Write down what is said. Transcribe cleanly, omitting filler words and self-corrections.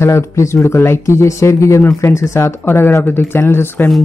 लगा तो please video को लाइक कीजिए, शेयर कीजिए अपने फ्रेंड्स के साथ, और अगर आप चैनल सब्सक्राइब नहीं।